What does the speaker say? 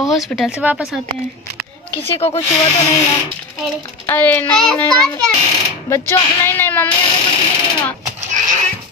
Hospital से वापस आते हैं। किसी को कुछ हुआ तो नहीं ना? अरे नहीं नहीं मम्मी, बच्चों नहीं नहीं मम्मी, हमें कुछ भी नहीं हुआ।